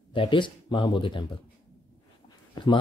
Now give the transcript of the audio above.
That is Mahabodhi temple.